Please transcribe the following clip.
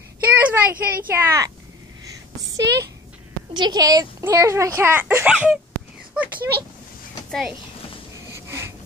Here's my kitty cat. See? JK, here's my cat. Look, Kimmy. Sorry.